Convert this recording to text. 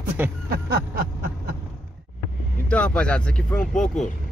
Então, rapaziada, isso aqui foi um pouco.